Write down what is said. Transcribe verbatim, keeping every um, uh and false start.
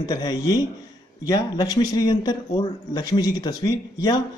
यंत्र है ये, या लक्ष्मी श्री यंत्र और लक्ष्मी जी की तस्वीर, या।